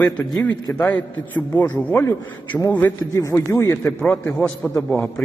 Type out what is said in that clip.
Ви тоді відкидаєте цю Божу волю, чому ви тоді воюєте проти Господа Бога?